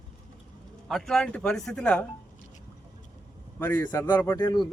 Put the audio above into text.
అట్లాంటి పరిస్థితుల మరి సర్దార్ పటేల్.